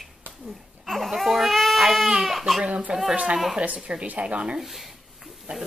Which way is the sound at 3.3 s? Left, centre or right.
Centre.